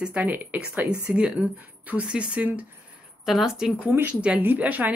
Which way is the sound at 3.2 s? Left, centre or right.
Centre.